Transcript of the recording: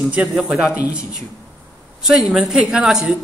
紧接着又回到第一期去。所以你们可以看到，其实。